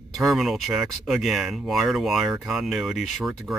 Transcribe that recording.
Terminal checks, again, wire to wire, continuity, short to ground.